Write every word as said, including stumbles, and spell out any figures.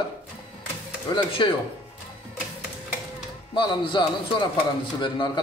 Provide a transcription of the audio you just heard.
Öyle bir şey yok. Malınızı alın, sonra paranızı verin arkadaşlar.